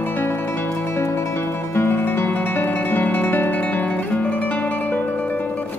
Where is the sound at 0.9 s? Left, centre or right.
Left.